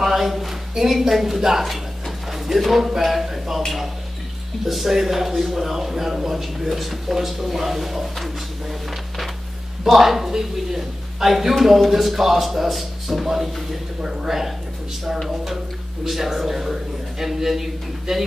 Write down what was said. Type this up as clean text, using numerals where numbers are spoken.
Find anything to document. I did look back, I found nothing. To say that we went out and got a bunch of bids to put us to the level of police and. But I believe we did. I do know this cost us some money to get to where we're at. If we start over, we start over again. And then you